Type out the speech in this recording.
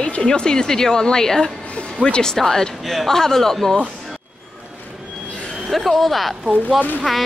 And you'll see this video on later. We just started. Yeah. I'll have a lot more. Look at all that for £1.